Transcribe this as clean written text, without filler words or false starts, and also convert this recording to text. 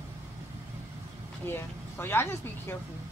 Yeah. So y'all just be careful.